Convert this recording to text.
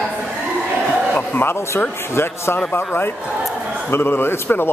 A model search? Does that sound about right? It's been a long